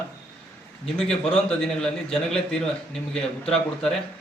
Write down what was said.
ನಿಮಗೆ ಬರುವಂಥ ದಿನಗಳಲ್ಲಿ ಜನಗಳೇ ನಿಮಗೆ ಉತ್ತರ ಕೊಡ್ತಾರೆ.